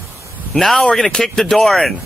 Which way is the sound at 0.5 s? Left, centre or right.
Centre.